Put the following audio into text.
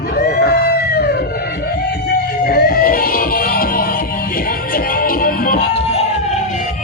นี่ครับ